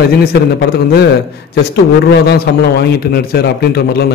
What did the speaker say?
Rajini sir இந்த படத்துக்கு வந்து ஜஸ்ட் 1 ரூபா தான் சம்பளம் வாங்கிட்டு நடிச்சார் அப்படின்ற மாதிரிலாம்.